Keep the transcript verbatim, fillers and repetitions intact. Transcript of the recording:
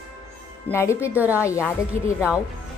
నడిపిదొర Yadagiri Rao.